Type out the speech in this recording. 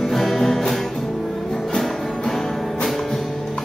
(no speech)